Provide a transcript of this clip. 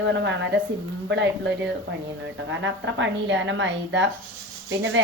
പറഞ്ഞാൽ വളരെ സിമ്പിളായിട്ടുള്ളൊരു പണിയാണ് കേട്ടോ. കാരണം അത്ര പണിയില്ല. കാരണം മൈദ പിന്നെ.